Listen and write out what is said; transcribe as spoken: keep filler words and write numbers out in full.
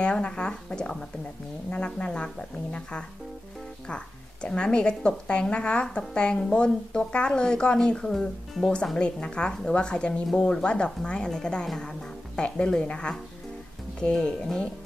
แล้วนะคะ ก็จะออกมาเป็นแบบนี้น่ารักน่ารักแบบนี้นะคะ ค่ะ จากนั้นเมย์ก็ตกแต่งนะคะ ตกแต่งบนตัวการ์ดเลยก็นี่คือโบสำเร็จนะคะ หรือว่าใครจะมีโบหรือว่าดอกไม้อะไรก็ได้นะคะ มาแปะได้เลยนะคะ โอเค อันนี้